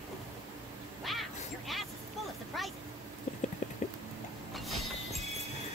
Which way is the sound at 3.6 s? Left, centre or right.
Left.